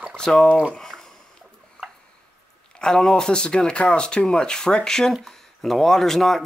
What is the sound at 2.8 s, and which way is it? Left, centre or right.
Speech, centre.